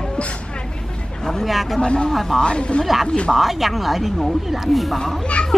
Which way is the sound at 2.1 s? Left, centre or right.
Centre.